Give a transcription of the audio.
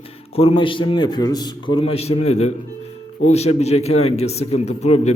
Koruma işlemini yapıyoruz. Koruma işlemi nedir? Oluşabilecek herhangi sıkıntı, problem.